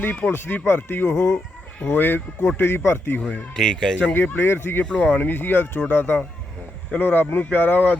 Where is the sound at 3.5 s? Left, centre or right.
Centre.